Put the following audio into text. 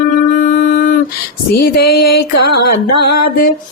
சீதையை காணாது.